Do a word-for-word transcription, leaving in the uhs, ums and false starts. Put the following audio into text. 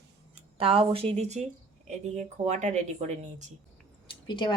তাওয়া বসিয়ে দিচ্ছি, এদিকে খোয়াটা রেডি করে নিয়েছি। পিঠে।